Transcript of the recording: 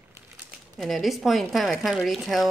And at this point in time, I can't really tell